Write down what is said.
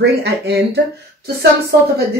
Bring an end to some sort of a